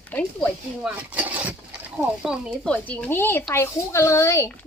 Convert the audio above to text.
เฮ้ยสวยจริงว่ะ ของกล่องนี้สวยจริงนี่ใส่คู่กันเลย